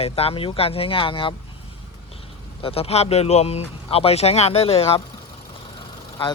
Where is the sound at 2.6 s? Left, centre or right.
Centre.